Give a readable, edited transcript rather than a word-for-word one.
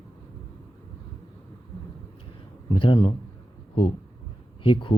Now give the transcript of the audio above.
मित्रांनो, हो, हे खूप.